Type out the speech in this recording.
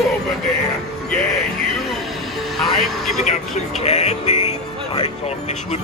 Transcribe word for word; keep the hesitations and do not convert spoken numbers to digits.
Over there. Yeah, you. I'm giving out some candy. I thought this would